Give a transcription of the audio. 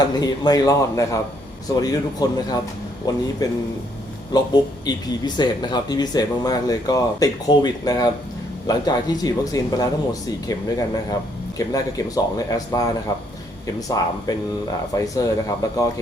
นี้ไม่รอดนะครับ สวัสดีทุกคนนะครับ วันนี้เป็น Logbook EP พิเศษนะครับ ที่พิเศษมากๆเลยก็ติดโควิดนะครับ หลังจากที่ฉีดวัคซีนไปแล้วทั้งหมด 4 เข็มด้วยกันนะครับ เข็มแรกกับเข็ม2ในแอสตรานะครับ เข็ม 3 เป็นไฟเซอร์นะครับ แล้วก็เข็ม